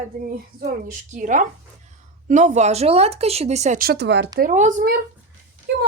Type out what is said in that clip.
Зовні шкіра. Нова жилетка, 64 розмір. І ми